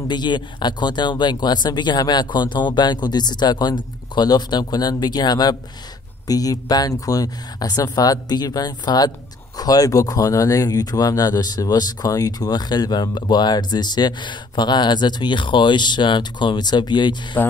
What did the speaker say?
بگی account مو ban کن، اصلا بگی همه account امو ban کن، دو تا account کالافتم کنن، بگی همه بگیر ban کن، اصلا فقط بگیر ban، فقط کاری با کانال یوتیوب هم نداشته باش. کانال یوتیوب هم خیلی برام با ارزشه. فقط ازتون یه خواهش دارم تو کامنت ها بیایید. برام.